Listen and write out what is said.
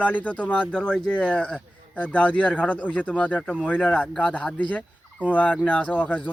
তো তোমার ধরো ওই যে দাউদিয়ার ঘাটত ওই যে তোমাদের একটা মহিলার গা হাত দিছে, ও এক না ওকে।